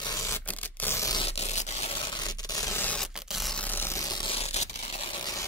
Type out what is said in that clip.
(no speech)